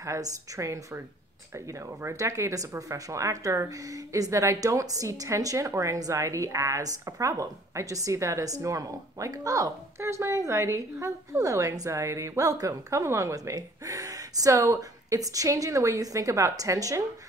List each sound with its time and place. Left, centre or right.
0.0 s speech: right
13.6 s speech: right